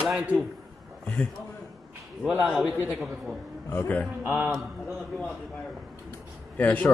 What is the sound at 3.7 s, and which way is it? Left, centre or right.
Speech, centre.